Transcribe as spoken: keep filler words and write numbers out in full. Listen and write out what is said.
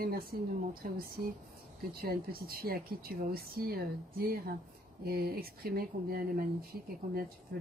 Merci de nous montrer aussi que tu as une petite fille à qui tu vas aussi euh, dire et exprimer combien elle est magnifique et combien tu peux.